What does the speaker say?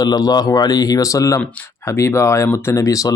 സല്ലല്ലാഹു അലൈഹി വസല്ലം. ഹബീബായ മുത്തുനബി.